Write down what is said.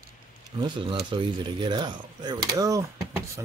This is not so easy to get out. There we go.